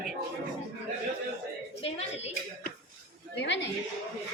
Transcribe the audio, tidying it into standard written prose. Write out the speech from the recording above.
બેહવાને લઈ બેહવાને.